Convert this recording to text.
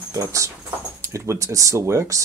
but it still works.